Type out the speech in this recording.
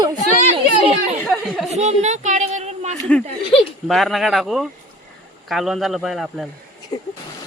सोमनं काड्याबरोबर मासे. बाहेर नका टाकू, कालवण झालं पाहिजे आपल्याला.